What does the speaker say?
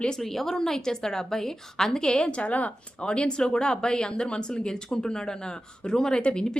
ప్లేస్లో ఎవరున్నా ఇచ్చేస్తాడు ఆ అబ్బాయి. అందుకే చాలా ఆడియన్స్లో కూడా అబ్బాయి అందరి మనసులను గెలుచుకుంటున్నాడు అన్న రూమర్ అయితే వినిపిస్తుంది.